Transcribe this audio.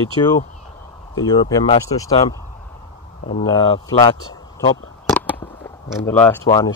2, the European Master Stamp, and flat top. And the last one is